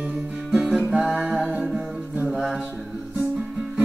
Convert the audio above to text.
With the bad of the lashes.